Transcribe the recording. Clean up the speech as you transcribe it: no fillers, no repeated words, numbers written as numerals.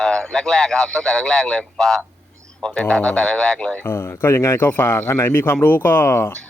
แรกๆครับตั้งแต่แรกๆเลยผมว่า ผมติดตามตั้งแต่แรกๆเลย ก็ยังไงก็ฝากอันไหนมีความรู้ก็